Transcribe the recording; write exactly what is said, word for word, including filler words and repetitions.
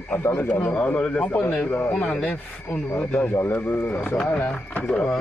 Attendez, j'enlève. Ah non, On, peut enlève- on enlève au niveau de. Attends, j'enlève. Voilà.